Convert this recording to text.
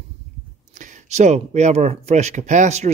So we have our fresh capacitors.